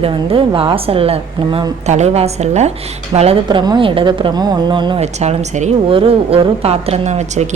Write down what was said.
இதை வந்து வாசலில், நம்ம தலைவாசலில் வலதுபுறமும் இடதுபுறமும் ஒன்று ஒன்று வச்சாலும் சரி, ஒரு பாத்திரம் தான் வச்சுருக்கீங்க.